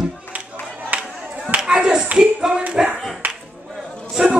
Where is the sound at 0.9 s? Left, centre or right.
Right.